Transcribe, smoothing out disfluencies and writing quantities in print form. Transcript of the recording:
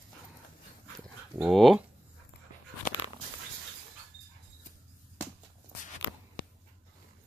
Whoa.